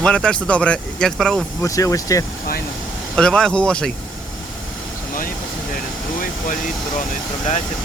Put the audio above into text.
У мене теж все добре. Як справа в училищі? Файно. О, давай оголошуй. Шановні пасажири, з другої колії перону відправляється.